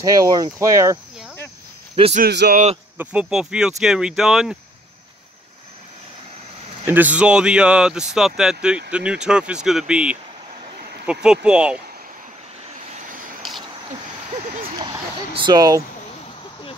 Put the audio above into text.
Taylor and Claire. Yeah. This is the football field's getting redone. And this is all the stuff that the new turf is going to be for football. So.